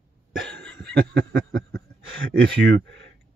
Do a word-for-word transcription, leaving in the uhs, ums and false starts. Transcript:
If you